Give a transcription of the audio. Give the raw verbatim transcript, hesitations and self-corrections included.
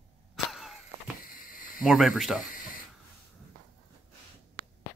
More vapor stuff.